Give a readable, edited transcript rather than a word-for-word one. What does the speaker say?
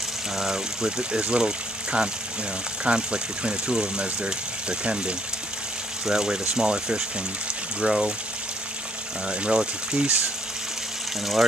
with as little conflict between the two of them as there can be. So that way the smaller fish can grow in relative peace, and the larger